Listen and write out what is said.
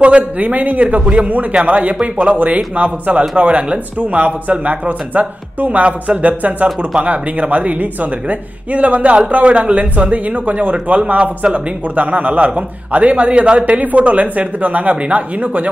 போக ரிமைனிங் இருக்கக்கூடிய 3 கேமரா எப்பயும் போல ஒரு 8 megapixel ultra wide angle lens, 2 megapixel macro sensor, 2 megapixel depth sensor கொடுப்பாங்க அப்படிங்கிற மாதிரி லீக்ஸ் வந்திருக்குது. இதுல வந்து ultra wide angle lens வந்து இன்னும் கொஞ்சம் ஒரு 12 மெகா பிக்சல் அப்படின்னு கொடுத்தாங்கன்னா நல்லா இருக்கும். அதே மாதிரி ஏதாவது டெலிபோட்டோ லென்ஸ் எடுத்துட்டு வந்தாங்க அப்படின்னா இன்னும் கொஞ்சம்.